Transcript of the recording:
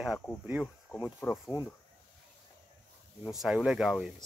Cobriu, ficou muito profundo e não saiu legal eles.